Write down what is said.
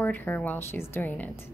Her while she's doing it.